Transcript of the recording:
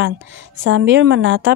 Sambil menatap.